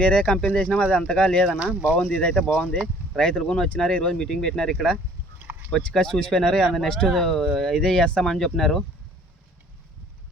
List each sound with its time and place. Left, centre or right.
0.0 s speech: left
1.5 s speech: centre
1.7 s speech: right
2.0 s speech: centre